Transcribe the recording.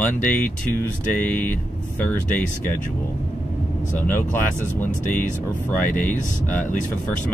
Monday, Tuesday, Thursday schedule. So no classes Wednesdays or Fridays, at least for the first semester.